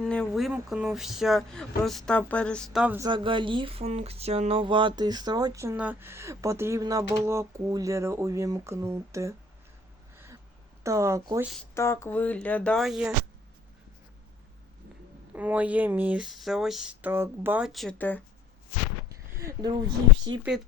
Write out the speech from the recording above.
Не вимкнувся, просто перестав взагалі функціонувати. Срочно потрібно було кулер увімкнути. Так, ось так виглядає моє місце. Ось так, бачите? Друзі, всі.